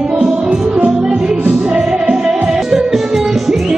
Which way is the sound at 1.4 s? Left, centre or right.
Right.